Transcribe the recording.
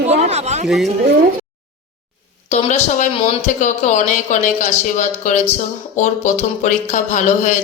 তোমরা সবাই মন থেকে ওকে অনেক অনেক আশীর্বাদ করেছো। ওর প্রথম পরীক্ষা ভালো হয়েছে।